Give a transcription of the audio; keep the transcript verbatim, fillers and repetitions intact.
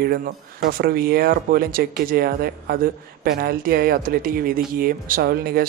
വീഴുന്നു. Referee V A R പോലും check ചെയ്യാതെ അത് പെനാൽറ്റിയായി അത്ലറ്റിക് വിധിക്കുകയും സൗൽ നിഗസ്.